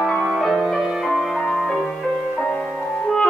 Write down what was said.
(no speech)